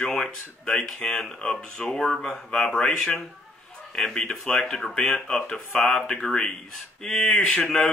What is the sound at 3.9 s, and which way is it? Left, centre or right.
Speech, centre.